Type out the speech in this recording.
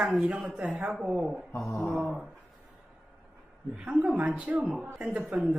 이런 것도 하고 아. 뭐 한 거 많지요 뭐. 핸드폰도.